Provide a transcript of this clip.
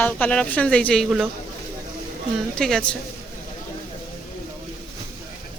Colour options এই যে এইগুলো। ঠিক আছে।